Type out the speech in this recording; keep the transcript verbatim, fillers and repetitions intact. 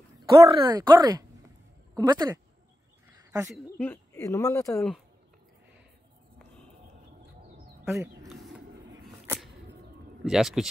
Corre, corre. Como este. Así, y nomás le hacen así. Ya escuché.